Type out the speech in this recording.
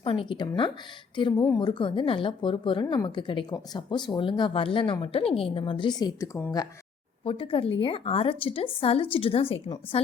பண்ணிக்கிட்டோம்னா திரும்பவும் முறுக்கு வந்து நல்லா பொறு பொறுன்னு நமக்கு கிடைக்கும். சப்போஸ் ஒழுங்காக வரலன்னா மட்டும் நீங்கள் இந்த மாதிரி சேர்த்துக்கோங்க. பொட்டுக்கடலையை அரைச்சிட்டு சலிச்சிட்டு தான் சேர்க்கணும்.